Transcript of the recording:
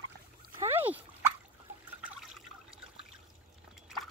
Hi.